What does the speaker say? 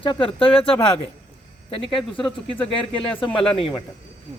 कर्तव्याचा भाग आहे. त्यांनी काही दुसरं चुकीचं गैर केलं असं मला नाही वाटत.